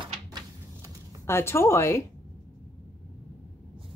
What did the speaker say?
A toy.